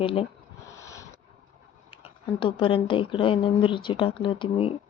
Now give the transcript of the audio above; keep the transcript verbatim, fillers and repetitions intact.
गेले. आणि तोपर्यंत इकडं आहे ना मिरची टाकली होती मी.